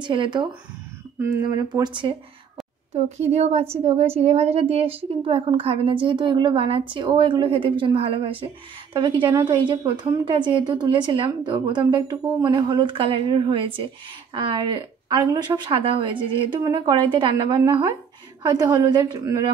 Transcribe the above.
ছেলে তো মানে পড়ছে, তো খিদেও পাচ্ছে, তো ওকে চিড়ে ভাজাটা দিয়ে এসেছি, কিন্তু এখন খাবে না, যেহেতু এগুলো বানাচ্ছি। ও এগুলো খেতে ভীষণ ভালোবাসে। তবে কি জানো তো, এই যে প্রথমটা যেহেতু তুলেছিলাম, তো প্রথমটা একটুকু মানে হলুদ কালারের হয়েছে, আরগুলো সব সাদা হয়েছে। যেহেতু মানে কড়াইতে রান্নাবান্না হয়, হয়তো হলুদের রং।